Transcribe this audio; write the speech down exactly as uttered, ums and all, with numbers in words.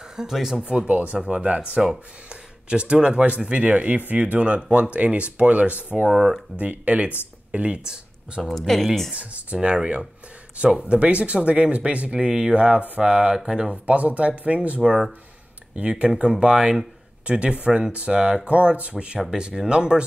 Play some football or something like that. So just do not watch this video if you do not want any spoilers for the elites, elite, or something like the Elite. Elite scenario. So the basics of the game is basically you have uh, kind of puzzle type things where you can combine two different uh, cards which have basically numbers.